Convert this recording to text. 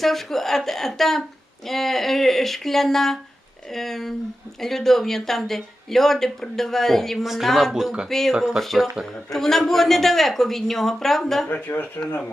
Сашку, а та шкляна льодовня, там, де льоди продавали, О, скляна лимонаду, будка. пиво, все. То вона була недалеко від нього, правда? Напроти астроному.